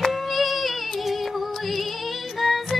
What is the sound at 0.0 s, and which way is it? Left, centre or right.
Music, centre.